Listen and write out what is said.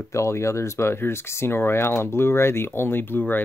All the others, but here's Casino Royale on Blu-ray, the only Blu-ray.